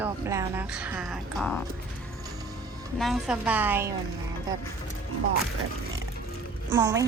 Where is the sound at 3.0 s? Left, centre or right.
Centre.